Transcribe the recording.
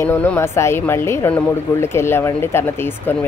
నేను మా సాయి మళ్ళీ 2-3 గుళ్ళకి వెళ్ళామండి. తన తీసుకొని.